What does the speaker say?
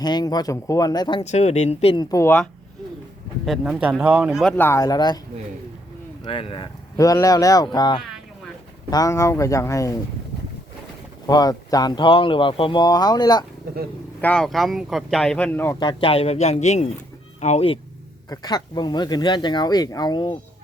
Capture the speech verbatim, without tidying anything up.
แฮงพอสมควรได้ทั้งชื่อดินปิ้นปัว เฮ็ดน้ำจันทองนี่เบิดหลายแล้วได้ แม่นละ เฮือนแล้วแล้วกะ ทางเฮาก็อยากให้ พ่อจานทองหรือว่าพ่อหมอเฮานี่ล่ะ ก้าวคำขอบใจเพิ่นออกจากใจแบบอย่างยิ่ง เอาอีกก็คักเบิ่งมือขึ้นเฮือนจะเอาอีกเอา